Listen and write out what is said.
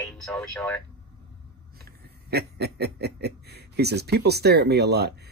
So short. He says, people stare at me a lot.